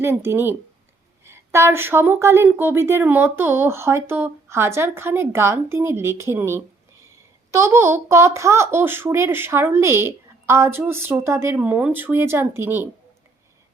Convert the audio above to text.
তিনি। তার সমকালীন কবিদের মতো হয়তো হাজারখানেক গান তিনি লেখেননি, তবু কথা ও সুরের সারল্যে আজও শ্রোতাদের মন ছুঁয়ে যান তিনি।